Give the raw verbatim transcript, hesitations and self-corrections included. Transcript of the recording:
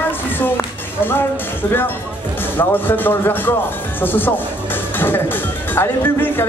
Pas mal, c'est bien. La retraite dans le Vercors, ça se sent. Allez, public.